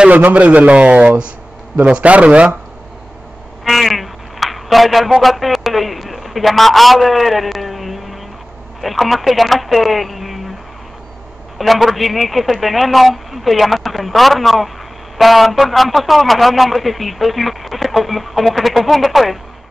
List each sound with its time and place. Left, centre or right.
0.1 s a man's voice: right
3.6 s a man's voice: centre
11.5 s a man's voice: centre